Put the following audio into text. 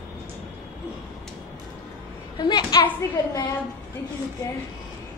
हमें ऐसे करना है, आप देख ही सकते हैं।